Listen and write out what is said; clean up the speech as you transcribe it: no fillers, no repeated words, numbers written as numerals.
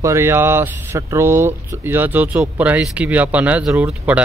पर या स्ट्रो या जो चोपर है इसकी भी अपन है जरूरत पड़ा।